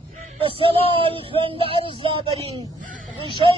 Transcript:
بە سێڵاوی خوێن لە ئەرز لابەرین، ڕیشەی.